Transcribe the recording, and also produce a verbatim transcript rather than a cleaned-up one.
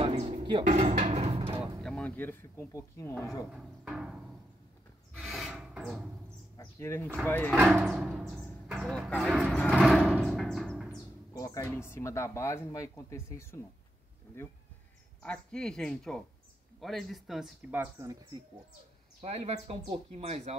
Aqui, ó. Ó, e a mangueira ficou um pouquinho longe, ó. Ó, aqui a gente vai colocar ele na, colocar ele em cima da base, não vai acontecer isso não, entendeu? Aqui, gente, ó, olha a distância que bacana que ficou. Lá ele vai ficar um pouquinho mais alto.